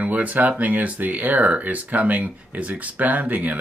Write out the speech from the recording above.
And what's happening is the air is expanding in